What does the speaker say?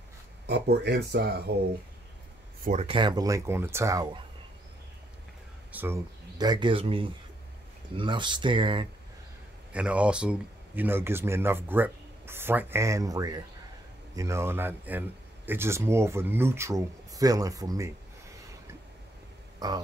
Upper inside hole for the camber link on the tower. So that gives me enough steering, and it also, you know, gives me enough grip front and rear, you know, and it's just more of a neutral feeling for me.